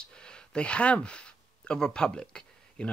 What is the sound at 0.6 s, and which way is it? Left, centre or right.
Speech, left.